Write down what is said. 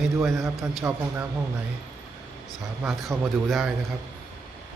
ให้ด้วยนะครับ ท่านชอบห้องน้ำห้องไหน สามารถเข้ามาดูได้นะครับ